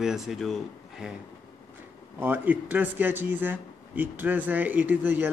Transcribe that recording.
वजह से जो है। और इक्ट्रस क्या चीज़ है? इक्ट्रस है, it is the.